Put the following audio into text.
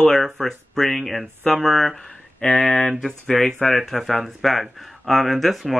Color for spring and summer, and just very excited to have found this bag. And this one.